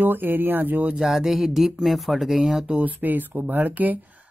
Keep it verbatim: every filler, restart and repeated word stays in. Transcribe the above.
जो एरिया जो ज़्यादा ही डीप में फट गई हैं तो उस पर इसको भर के।